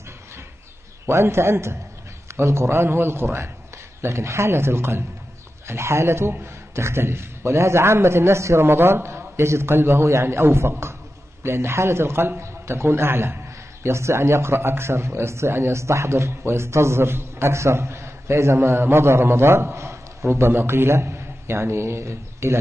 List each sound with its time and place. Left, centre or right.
1.0 s a man's voice: right
4.0 s a man's voice: right
8.6 s a man's voice: right